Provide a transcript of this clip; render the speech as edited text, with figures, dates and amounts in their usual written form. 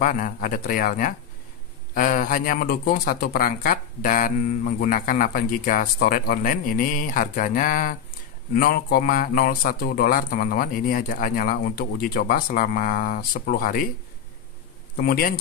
Nah, ada trialnya. Hanya mendukung satu perangkat dan menggunakan 8 GB storage online. Ini harganya 0,01 dolar teman-teman. Ini aja hanyalah untuk uji coba selama 10 hari. Kemudian.